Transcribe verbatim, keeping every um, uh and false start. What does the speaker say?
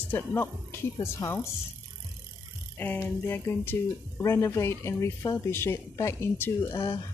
Lockkeeper's house, and they are going to renovate and refurbish it back into a